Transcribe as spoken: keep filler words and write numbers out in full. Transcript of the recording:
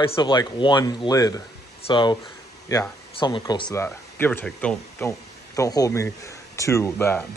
Price of like one lid. So yeah, something close to that, give or take. Don't, don't, don't hold me to that.